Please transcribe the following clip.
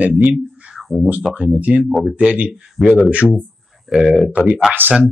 عدلين ومستقيمتين، وبالتالي بيقدر يشوف الطريق أحسن.